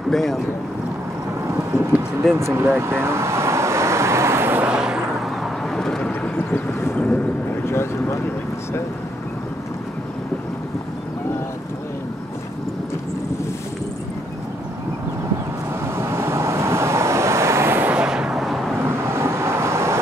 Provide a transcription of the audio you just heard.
Down. Condensing back down. Energize your body, like you said. My twin.